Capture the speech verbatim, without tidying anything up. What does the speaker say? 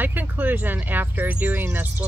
My conclusion after doing this little